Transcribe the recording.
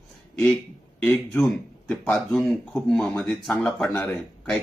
1 जून ते 5 जून खूप म्हणजे चांगला पडणार आहे. काही.